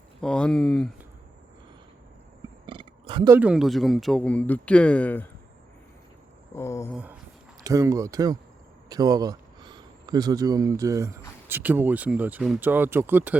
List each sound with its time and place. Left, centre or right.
0.2 s speech: centre
2.6 s wild animals: right
3.3 s speech: centre
6.5 s a sound: centre
6.9 s speech: centre